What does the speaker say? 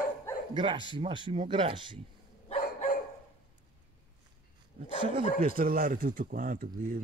Grassi, Massimo Grassi. Ma ti sarà da piastrellare tutto quanto qui?